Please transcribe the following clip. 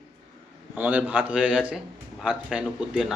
আমাদের ভাত হয়ে গেছে, ভাত ফ্যান উপর দিয়ে।